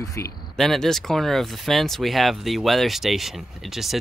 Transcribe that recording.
feet. Then at this corner of the fence, we have the weather station. It just sits